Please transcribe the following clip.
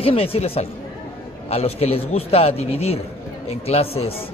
Déjenme decirles algo. A los que les gusta dividir en clases.